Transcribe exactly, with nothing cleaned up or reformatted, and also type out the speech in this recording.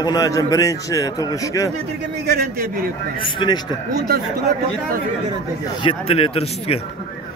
G'unajin birinchi tug'ishga. Litrga men garantiya beryapman. Suti nechta? O'nta suti bor, to'qqiztasiga garantiya beryapman. yetti litr sutga.